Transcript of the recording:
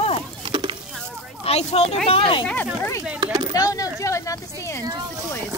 I told her bye. Grab, hurry. No, no, Joe, not the stand, just the toys.